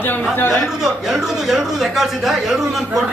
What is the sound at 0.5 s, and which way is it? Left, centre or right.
Speech, centre.